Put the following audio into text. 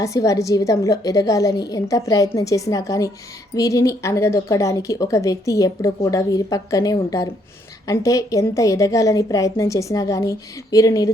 రాశి వారి జీవితంలో ఎదగాలని ఎంత ప్రయత్నం చేసినా కానీ వీరిని అణగదొక్కడానికి ఒక వ్యక్తి ఎప్పుడు కూడా వీరి పక్కనే ఉంటారు. అంటే ఎంత ఎదగాలని ప్రయత్నం చేసినా కానీ వీరు.